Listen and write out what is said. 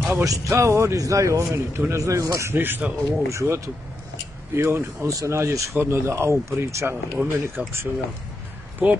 A šta oni znaju o meni? Tu ne znaju baš ništa o mom životu. I on se nađe shodno da on priča o meni kako sam ja pop.